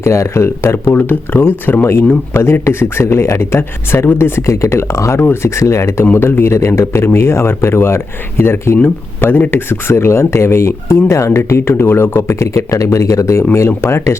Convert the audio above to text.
இருக்கிறார்கள். தற்பொழுது ரோஹித் சர்மா இன்னும் 18 சிக்சர்களை அடித்தால் சர்வதேச கிரிக்கெட்டில் 600 சிக்சர்களை அடித்த முதல் வீரர் என்ற பெருமையை அவர் பெறுவார். இதற்கு இன்னும் 18 சிக்சர்கள் தான் தேவை. இந்த ஆண்டு T20 உலகக்கோப்பை கிரிக்கெட் நடைபெறுகிறது. மேலும் பல டெஸ்ட்